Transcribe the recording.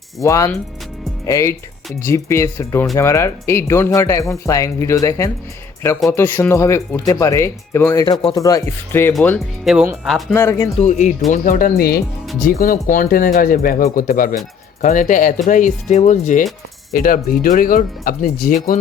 18 GPS drone ক্যামেরার। এই drone ক্যামেরাটা এখন ফ্লাইং ভিডিও দেখেন, এটা কত সুন্দরভাবে উঠতে পারে এবং এটা কতটা স্টেবল, এবং আপনারা কিন্তু এই ড্রোন ক্যামেরাটা নিয়ে যে কোনো কন্টেন্টের কাজে ব্যবহার করতে পারবেন, কারণ এটা এতটাই স্টেবল যে এটা ভিডিও রেকর্ড আপনি যে কোনো।